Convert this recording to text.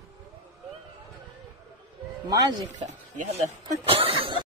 Mágica. Yada.